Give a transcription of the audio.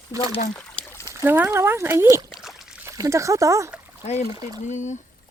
ลอกดัง ระวังระวังไอ้นี่ มันจะเข้าต่อ ไอ้มันติดนี่